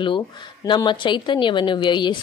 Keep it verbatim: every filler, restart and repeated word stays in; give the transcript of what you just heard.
ನಮ್ಮ ಚೈತನ್ಯವನ್ನು ವ್ಯಯಿಸುತ್ತೇವೆ.